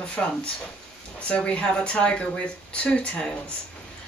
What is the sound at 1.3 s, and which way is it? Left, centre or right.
Speech, left.